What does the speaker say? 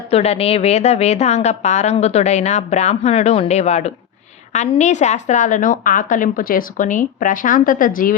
దత్తుడనే వేద వేదాంగ పారంగతుడైన బ్రాహ్మణుడు ఉండేవాడు. అన్ని శాస్త్రాలను ఆకలింపు చేసుకుని ప్రశాంతత.